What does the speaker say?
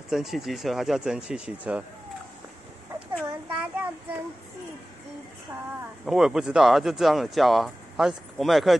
蒸汽机车，它叫蒸汽机车。为什么它叫蒸汽机车？我也不知道，它就这样的叫啊。我们也可以。